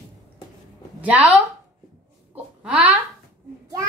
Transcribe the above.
जाओ। हाँ।